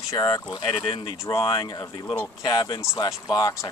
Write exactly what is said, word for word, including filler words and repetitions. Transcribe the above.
Sharrock will edit in the drawing of the little cabin slash box I